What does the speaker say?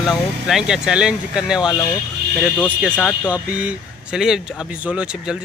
हूँ, प्रैंक या चैलेंज करने वाला हूँ मेरे दोस्त के साथ। तो अभी चलिए अभी जोलो चिप जल्दी।